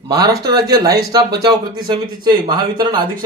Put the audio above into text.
महाराष्ट्र राज्य line staff बचाव कृती समितीचे महावितरण अधीक्षक.